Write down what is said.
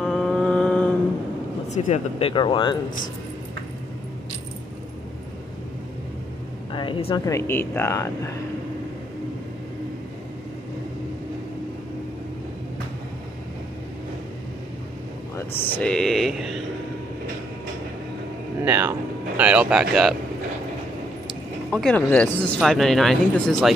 Let's see if they have the bigger ones. All right, he's not going to eat that. Let's see. No. All right, I'll back up. I'll get him this. This is $5.99. I think this is